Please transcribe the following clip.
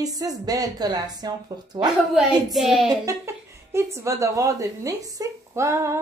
Six belles collations pour toi. Ah ouais, belle. Et tu vas devoir deviner c'est quoi.